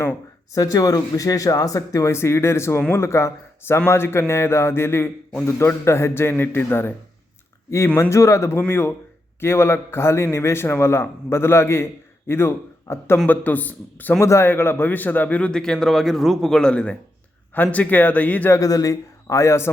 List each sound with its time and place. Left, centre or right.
0.5 s a man's voice: left
8.1 s a man's voice: left
14.2 s a man's voice: left
18.5 s speech: left